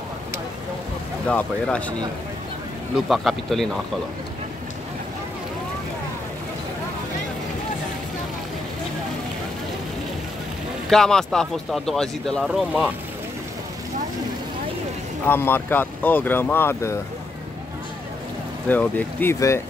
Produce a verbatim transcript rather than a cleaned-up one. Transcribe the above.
Da, păi era și Lupa Capitolina acolo. Cam asta a fost a doua zi de la Roma. Am marcat o grămadă de obiective.